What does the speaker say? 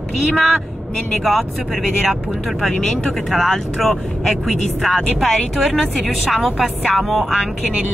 Prima nel negozio per vedere appunto il pavimento, che tra l'altro è qui di strada, e poi al ritorno, se riusciamo, passiamo anche nel